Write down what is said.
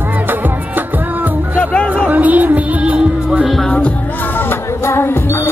Leave me.